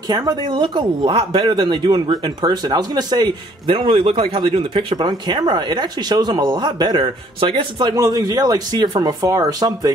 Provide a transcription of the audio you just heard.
Camera, they look a lot better than they do in person. I was gonna say they don't really look like how they do in the picture, but on camera, it actually shows them a lot better. So I guess it's like one of the things you gotta like see it from afar or something.